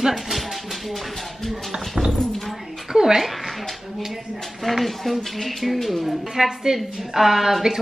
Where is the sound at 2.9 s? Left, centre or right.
Centre.